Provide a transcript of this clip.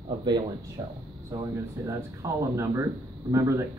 a valence shell. So I'm going to say that's column number. Remember that